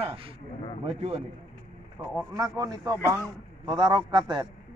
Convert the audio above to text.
ᱵᱟᱹᱪᱩᱜ ᱟᱹᱱᱤᱡ᱾ ᱛᱚ ᱚᱱᱟ ᱠᱚ ᱱᱤᱛᱚᱜ ᱵᱟᱝ ᱛᱚᱫᱟᱨᱚᱠ ᱠᱟᱛᱮᱫ᱾